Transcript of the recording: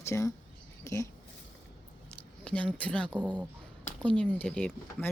그죠? 이게 그냥 두라고 꽃님들이.